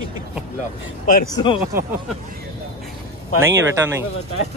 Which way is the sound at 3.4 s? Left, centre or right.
Centre.